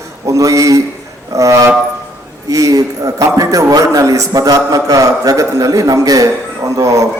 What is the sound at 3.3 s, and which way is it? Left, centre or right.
A man's voice, right.